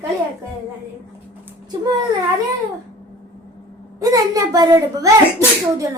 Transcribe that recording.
കളിയാക്കുക എല്ലാരെയും. ചുമ്മാ അറിയാലോ. ഇതെന്നെ പരിപാടി. ഇപ്പൊ വേറെ എത്ര ചോദ്യമാണ്.